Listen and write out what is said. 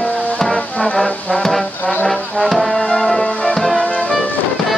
(no speech)